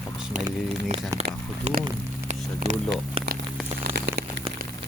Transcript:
Tapos may lilinisan pa ako dun sa dulo.